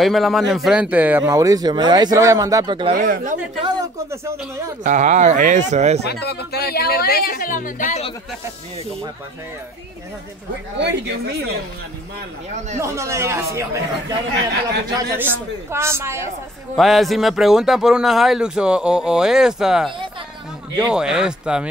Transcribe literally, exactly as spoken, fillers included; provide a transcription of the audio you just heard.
Ahí me la manda enfrente a Mauricio. Me, ahí se la voy a mandar para que la vea. La ha buscado con deseo de no hallarla. Ajá, eso, eso. ¿Cuánto va a costar el alquiler de esa? Se la mandaron. Mire cómo se pasea. Uy, Dios mío. No, no le digas así, hombre. Ya no me la muchacha, ¿viste? Cama esa, sí. Vaya, si me preguntan por una Hilux o, o, o esta, yo esta.